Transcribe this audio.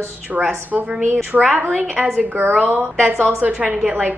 Stressful for me. Traveling as a girl that's also trying to get like